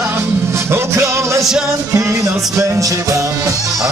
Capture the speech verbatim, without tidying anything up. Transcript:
U koleżanki noc spędziłam.